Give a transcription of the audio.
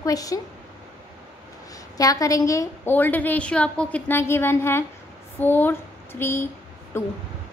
Question क्या करेंगे, old ratio आपको कितना गिवन है, 4 3 2।